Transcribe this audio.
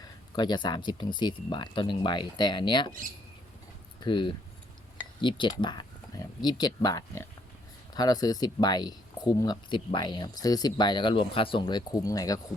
ก็จะ 30-40 บาทต่อ1ใบ แต่อันเนี้ย คือ 27 บาทนะครับ27 บาทเนี่ย ถ้าเราซื้อ 10 ใบคุ้มกับ10 ใบนะครับซื้อ 10 ใบแล้วก็รวมค่าส่งด้วยคุ้มไงก็คุ้ม